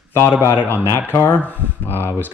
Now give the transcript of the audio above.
Thought about it on that car. I was